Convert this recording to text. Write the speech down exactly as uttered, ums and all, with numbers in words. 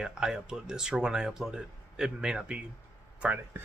I upload this or when I upload it. It may not be Friday.